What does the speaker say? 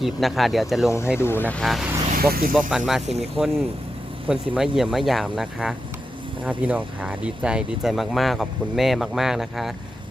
ลิปนะคะ เดี๋ยวจะลงให้ดูนะคะบ่คิดบ่ฝันว่าสิมีคน สิมาเยี่ยมมายามนะคะ นะคะ พี่น้องขาดีใจดีใจมากๆ ขอบคุณแม่มากๆนะคะ